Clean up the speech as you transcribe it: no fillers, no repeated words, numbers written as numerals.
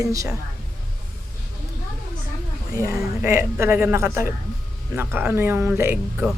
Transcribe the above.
Siya. Ayan. Kaya talaga naka ano yung leeg ko.